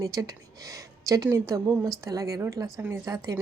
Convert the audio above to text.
ચટણી. ચટણી તો બહુ મસ્ત લાગે રોટલા શાકની સાથે.